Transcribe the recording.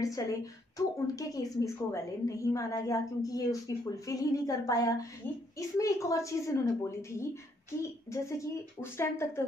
चले, तो उनके केस में इसको वैलिड नहीं माना गया क्योंकि ये उसकी फुलफिल ही नहीं कर पाया। इसमें एक और चीज़ इन्होंने बोली थी कि जैसे कि उस टाइम तक तो।